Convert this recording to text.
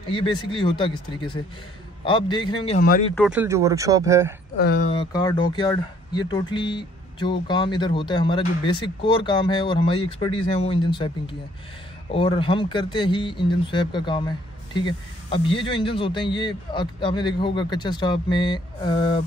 ये बेसिकली होता किस तरीके से, आप देख रहे होंगे हमारी टोटल जो वर्कशॉप है कार डॉकयार्ड, ये टोटली जो काम इधर होता है, हमारा जो बेसिक कोर काम है और हमारी एक्सपर्टीज़ है वो इंजन स्वैपिंग की है और हम करते ही इंजन स्वैप का काम है, ठीक है। अब ये जो इंजन होते हैं ये आपने देखा होगा कच्चा स्टॉप में।